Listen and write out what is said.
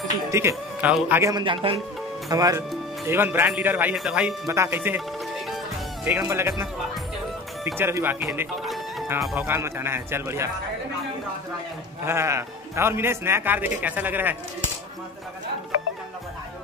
ठीक है, और आगे हमन जानथन हमार A1 brand leader भाई है, तो भाई बता कैसे है? एक नंबर लगत ना? पिक्चर अभी बाकी है ले। हाँ, भौकाल मचाना है, चल बढ़िया। हाँ, और मिनेश, नया कार देखे कैसा लग रहा है?